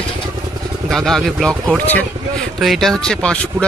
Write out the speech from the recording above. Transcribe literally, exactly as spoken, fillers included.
দাদা আগে ব্লগ করছে। তো এটা হচ্ছে পাঁশকুড়া।